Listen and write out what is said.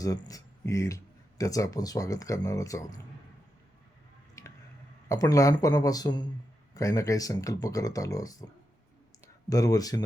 येईल, त्याचं आपण स्वागत करणारच आहोत. आपण लहानपणापासून काही ना काही संकल्प करत आलो असतो. दरवर्षी.